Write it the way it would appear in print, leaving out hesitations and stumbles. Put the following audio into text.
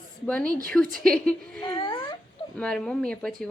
બની ગયું છે. મારી મમ્મીએ પછી.